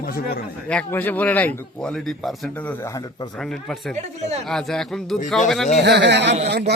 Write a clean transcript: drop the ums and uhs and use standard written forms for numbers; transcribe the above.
মাসে পরে নেই। এক মাসে পরে নাই। কিন্তু কোয়ালিটি পার্সেন্টেজ আছে 100%। 100%। আচ্ছা, এখন দুধ খাওয়াবে না নিয়ে যাবে?